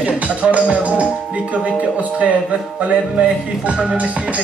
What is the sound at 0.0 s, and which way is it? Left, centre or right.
Music, right.